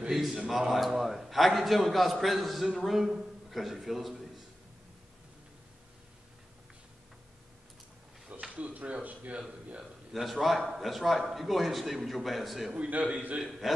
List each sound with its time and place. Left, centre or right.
0.1 s a man's voice: centre
8.3 s speech: right
10.1 s a man's voice: centre
12.7 s a man's voice: right
13.4 s a man's voice: centre